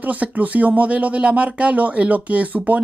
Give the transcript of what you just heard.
Otros exclusivos modelos de la marca, lo que supone.